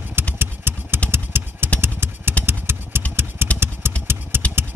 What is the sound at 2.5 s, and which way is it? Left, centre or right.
Vehicle, right.